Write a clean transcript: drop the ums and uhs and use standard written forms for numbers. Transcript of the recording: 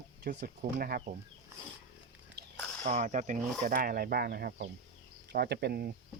ชุดสุดคุ้มนะครับผม ก็เจ้าตัวนี้จะได้อะไรบ้างนะครับผม ก็จะเป็น